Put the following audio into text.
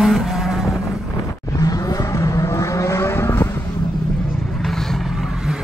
(no speech)